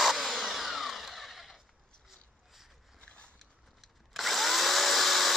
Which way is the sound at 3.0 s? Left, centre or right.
Left.